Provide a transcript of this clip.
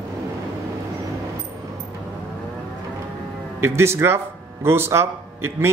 If this graph goes up, it means